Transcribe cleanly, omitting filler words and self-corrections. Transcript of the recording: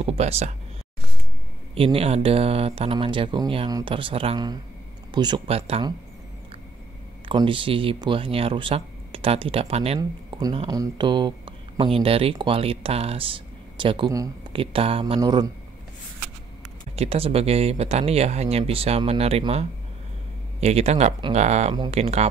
Cukup basah. Ini ada tanaman jagung yang terserang busuk batang. Kondisi buahnya rusak, kita tidak panen guna untuk menghindari kualitas jagung kita menurun. Kita sebagai petani ya hanya bisa menerima, ya kita nggak mungkin.